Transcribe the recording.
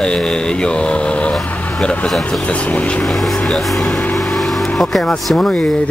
E io rappresento il sesto municipio in questi casting. Ok Massimo, noi ti